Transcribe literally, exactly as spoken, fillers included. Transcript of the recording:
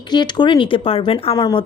Create করে নিতে পারবেন আমার মতো।